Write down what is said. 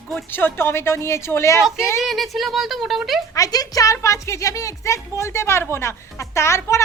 গুচ্ছ টমেটো নিয়ে চলে আসে। ক কেজি এনেছিল বলতো মোটামুটি? I think 4-5 KG, আমি এক্সাক্ট বলতে পারবো না। আর তারপর।